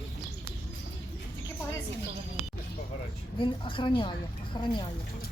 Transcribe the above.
Тільки по грязі не. Він охороняє, охороняє.